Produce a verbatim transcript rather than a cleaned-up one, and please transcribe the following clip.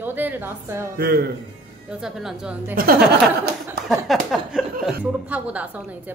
여대를 나왔어요. 예. 여자 별로 안 좋아하는데. 졸업하고 나서는 이제.